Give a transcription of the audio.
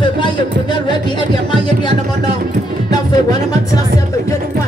Wɔayɛ nkonnwa ready ɛde ama yɛ nuanom no, na afei wɔn atena ase abadwa no mu a.